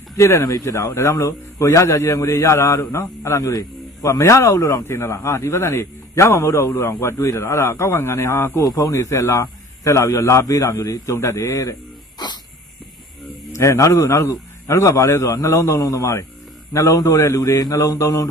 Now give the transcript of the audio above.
ပြည့်တဲ့နမိတ်ဖြစ်တာ။ဒါကြောင့်မလို့ကိုရကြကြတဲ့ငွေတွေရတာတို့နော်အဲ့လိုမျိုးတွေကိုကမရတော့ဘူးလို့တော့ထင်သလားဟာဒီပတ်သက်နေရမှာမဟုတ်တော့ဘူးလို့တော့ကိုကတွေးတယ်အဲ့ဒါကောက်ကငါနေဟာကိုကိုဖုန်းနေဆက်လာပြီးတော့လာပေးတာမျိုးတွေကြုံတတ်တယ်တဲ့။အဲနောက်တစ်ခုကဘာလဲဆိုတော့နှလုံးသုံးလုံးသမားတွေနှလုံးထိုးတဲ့လူတွေနှလုံးသုံးလုံး။